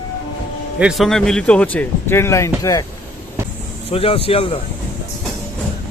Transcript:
এর সঙ্গে মিলিত হচ্ছে train line track, সোজা শিয়ালদা।